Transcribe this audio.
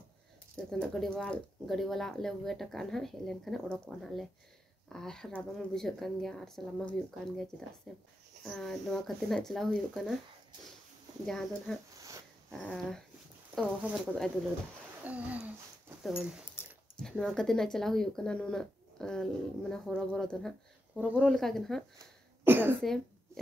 ᱱᱤᱛᱚᱜ ᱱᱟᱜ ᱜᱟᱹᱰᱤ ᱵᱟᱞᱟ ᱞᱮ ᱣᱮᱴ ᱟᱠᱟᱫᱼᱟ ᱱᱟᱦᱟᱜ, ᱦᱮᱡ ᱞᱮᱱᱠᱷᱟᱱ ᱚᱰᱚᱠᱚᱜᱼᱟ ᱱᱟᱦᱟᱜ ᱞᱮ᱾ ᱟᱨ ᱨᱟᱵᱟᱝ ᱢᱟ ᱵᱩᱡᱷᱟᱹᱜ ᱠᱟᱱ ᱜᱮᱭᱟ ᱟᱨ ᱪᱟᱞᱟᱜ ᱢᱟ ᱦᱩᱭᱩᱜ ᱠᱟᱱ ᱜᱮᱭᱟ, ᱪᱮᱫᱟᱜ ᱥᱮ ᱟᱨ ᱱᱚᱣᱟ ᱠᱷᱟᱹᱛᱤᱨ ᱱᱟᱦᱟᱜ ᱪᱟᱞᱟᱣ ᱦᱩᱭᱩᱜ ᱠᱟᱱᱟ, ᱡᱟᱦᱟᱸ ᱫᱚ ᱱᱟᱦᱟᱜ ᱚ ᱦᱚᱵᱚᱨ ᱜᱚᱫᱚᱜᱼᱟᱭ ᱫᱩᱞᱟᱹᱲ ᱫᱚ᱾ ᱛᱚ ᱱᱚᱣᱟ ᱠᱷᱟᱹᱛᱤᱨ ᱱᱟᱦᱟᱜ ᱪᱟᱞᱟᱣ ᱦᱩᱭᱩᱜ ᱠᱟᱱᱟ ᱱᱩᱱᱟᱹᱜ ᱢᱟᱱᱮ ᱦᱚᱨᱚᱵᱚᱨᱚ ᱫᱚ ᱱᱟᱦᱟᱜ, ᱦᱚᱨᱚᱵᱚᱨᱚ ᱞᱮᱠᱟ ᱜᱮ ᱱᱟᱦᱟᱜ, ᱪᱮᱫᱟᱜ ᱥᱮ᱾